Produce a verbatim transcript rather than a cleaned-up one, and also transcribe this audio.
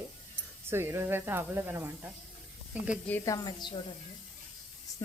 So ఈరోజు అయితే అవ్వలేదనమాట. ఇంకా గీత అమ్మ అయితే చూడండి.